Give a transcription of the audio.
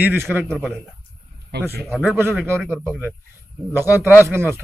ही disconnect करपाक लायल्या. 100% recovery करपाक जाय, लोकांक त्रास करनासतना.